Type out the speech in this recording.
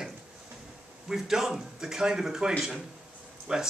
We've done the kind of equation where